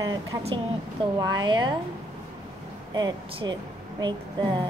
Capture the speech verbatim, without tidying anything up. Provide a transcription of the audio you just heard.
Uh, cutting the wire uh, to make the